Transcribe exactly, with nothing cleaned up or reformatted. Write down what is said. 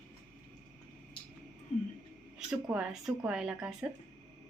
सुकवा सुकवायला का असं.